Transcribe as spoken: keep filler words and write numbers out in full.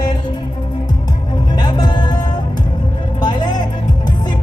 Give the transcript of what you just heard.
Number หมายเลข